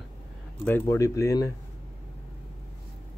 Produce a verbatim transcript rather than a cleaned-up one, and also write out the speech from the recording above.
Back body plane है।